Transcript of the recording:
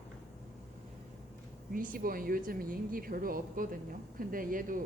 위시본 요즘 인기 별로 없거든요. 근데 얘도.